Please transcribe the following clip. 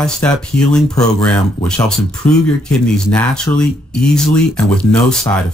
Step healing program which helps improve your kidneys naturally, easily, and with no side effects.